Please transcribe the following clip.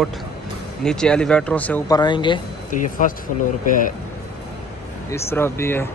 नीचे एलिवेटरों से ऊपर आएंगे तो ये फर्स्ट फ्लोर पे है, इस तरफ भी है।